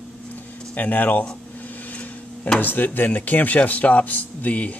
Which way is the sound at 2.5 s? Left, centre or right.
Left.